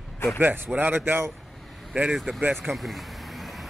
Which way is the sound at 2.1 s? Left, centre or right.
Centre.